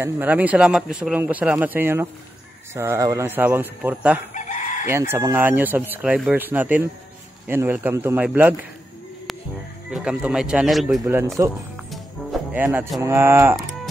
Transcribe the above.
Yan, maraming salamat. Gusto ko lang pasalamat sa inyo, no, sa walang sawang suporta. Yan, sa mga new subscribers natin. Yan, welcome to my vlog. Welcome to my channel, Boy Bulanso. Yan, at sa mga